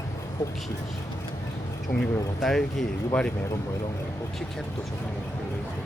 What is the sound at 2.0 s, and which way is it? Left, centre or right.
Speech, centre.